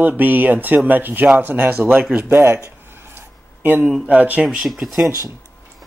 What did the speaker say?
It be until Magic Johnson has the Lakers back in championship contention?